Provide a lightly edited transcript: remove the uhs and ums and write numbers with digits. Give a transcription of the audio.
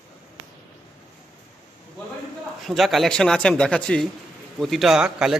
যা কালেকশন আছে আমি দেখাচ্ছি, প্রতিটা কালেকশন।